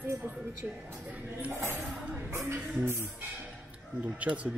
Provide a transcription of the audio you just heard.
E dulceață. Dulceață.